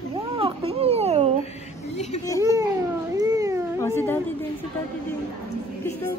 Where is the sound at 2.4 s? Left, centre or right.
Centre.